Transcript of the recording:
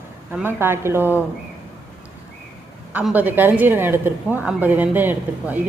நம்ம 1/4 கிலோ 50 கருஞ்சீரகம் எடுத்திருக்கோம், 50 வெந்தயம் எடுத்திருக்கோம். இது.